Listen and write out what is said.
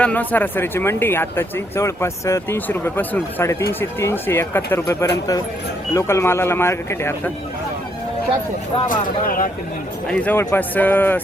मित्रांनो, सरासरीची मंडी आत्ताची जवळपास 300 रुपयापासून 350, 371 रुपयेपर्यंत लोकल मालाला मार्केट आहे आता. आणि जवळपास.